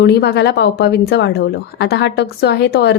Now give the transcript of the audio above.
दोन्ही भागाला पाव पाव इंच वाढवलं. आता हा टक्स जो आहे तो.